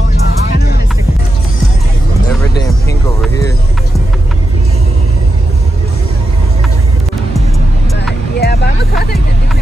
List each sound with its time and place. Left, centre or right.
8.4 s vehicle: left